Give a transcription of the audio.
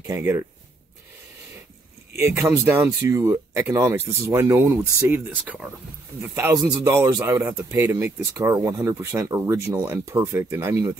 Can't get it. It comes down to economics. This is why no one would save this car. The thousands of dollars I would have to pay to make this car 100% original and perfect, and I mean with